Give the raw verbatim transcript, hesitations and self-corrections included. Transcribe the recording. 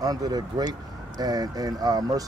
Under the great and, and uh, mercy.